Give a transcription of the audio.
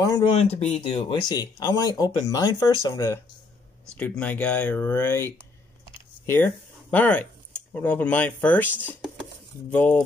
What I'm going to be do, let's see, I might open mine first. I'm going to scoot my guy right here. Alright, we're going to open mine first.